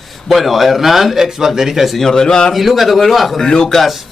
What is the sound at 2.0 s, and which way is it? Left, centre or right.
Speech, centre.